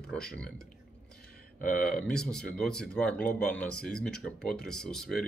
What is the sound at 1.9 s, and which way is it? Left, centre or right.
Speech, centre.